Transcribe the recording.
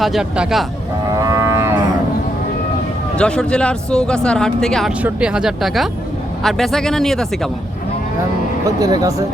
হাজার টাকা। যশোর জেলার চৌগাছার হাট থেকে 68,000 টাকা। আর বেচা কেনা নিয়ে আছে কেমন? খদ্দের কাছে।